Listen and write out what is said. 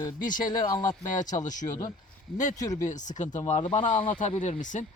Bir şeyler anlatmaya çalışıyordun. Ne tür bir sıkıntın vardı? Bana anlatabilir misin?